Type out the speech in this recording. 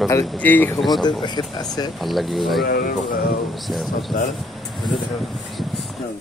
আৰু এই সময়তে তেখেত আছে। ভাল লাগিলে লাইক কৰিব, কমেণ্ট কৰিব, শ্বেয়াৰ কৰিব। শ্ৰদ্ধাৰ।